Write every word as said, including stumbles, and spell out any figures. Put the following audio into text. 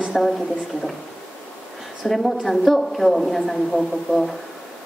したわけですけど、それもちゃんと今日皆さんに報告を。